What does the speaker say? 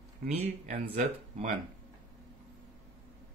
Me and That Man.